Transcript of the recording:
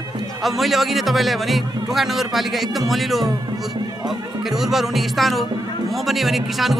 अब मैले अघि नै तपाईँलाई भने टोखा नगरपालिका एकदम मलिलो के अरे उर्वर हुने स्थान हो। म पनि भने किसानको।